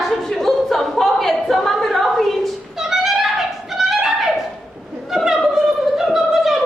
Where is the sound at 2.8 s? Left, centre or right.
Centre.